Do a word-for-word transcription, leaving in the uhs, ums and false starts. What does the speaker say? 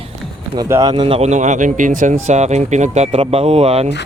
Nadaanan ako ng aking pinsan sa aking pinagtatrabahuhan.